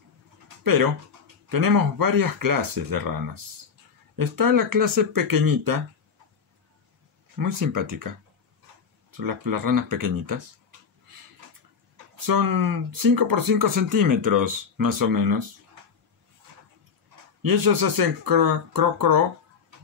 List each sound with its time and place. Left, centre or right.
1.5 s speech: right
7.3 s speech: right
9.1 s speech: right
12.3 s speech: right
17.4 s speech: right